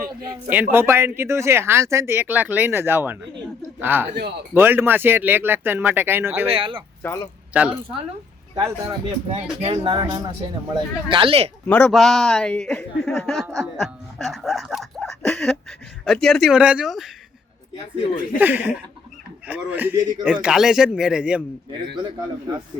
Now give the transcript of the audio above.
N પપ્પા એને કીધું છે હાંસ થાય ને તો 1 લાખ લઈને જ આવવાના. હા, ગોલ્ડમાં છે એટલે 1 લાખ તો એના માટે કાંઈ ન કહેવાય. હાલો. ચાલો. ચાલો. કાલ તારા બે ફ્રેન્ડ નાના નાના છે એને મળાવી. કાલે મારો ભાઈ અત્યારથી વરાજો. ક્યાંથી હોય? તમારું હજી 2 દી કરવા. કાલે છે ને મેરેજ એમ. મેરેજ ભલે કાલે, આજથી.